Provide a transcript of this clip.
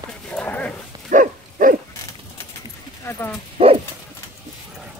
Hi, Bob.